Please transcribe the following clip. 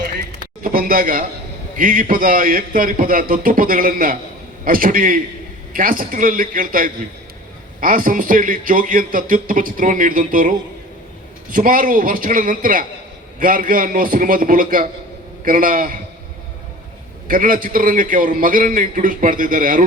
ಬಂದಾಗ ಗೀಗಿ ಪದ, ಏಕ್ತಾರಿ ಪದ, ತತ್ವ ಪದಗಳನ್ನ ಅಶ್ವಿನಿ ಕ್ಯಾಸೆಟ್ಗಳಲ್ಲಿ ಕೇಳ್ತಾ ಇದ್ವಿ. ಆ ಸಂಸ್ಥೆಯಲ್ಲಿ ಜೋಗಿ ಅಂತ ಅತ್ಯುತ್ತಮ ಚಿತ್ರವನ್ನು ನೀಡಿದಂಥವ್ರು. ಸುಮಾರು ವರ್ಷಗಳ ನಂತರ ಗಾರ್ಗ ಅನ್ನೋ ಸಿನಿಮಾದ ಮೂಲಕ ಕನ್ನಡ ಚಿತ್ರರಂಗಕ್ಕೆ ಅವರ ಮಗನನ್ನ ಇಂಟ್ರೊಡ್ಯೂಸ್ ಮಾಡ್ತಾ ಇದ್ದಾರೆ, ಅರುಣ್.